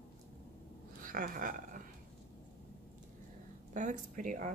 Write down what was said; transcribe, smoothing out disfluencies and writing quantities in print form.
Haha. That looks pretty awesome.